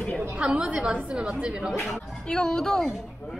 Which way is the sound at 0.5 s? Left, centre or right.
Centre.